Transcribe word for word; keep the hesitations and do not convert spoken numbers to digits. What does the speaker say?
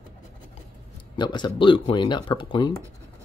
Nope, I said blue queen, not purple queen.